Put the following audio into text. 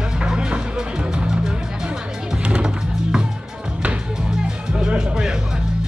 Już pojechał.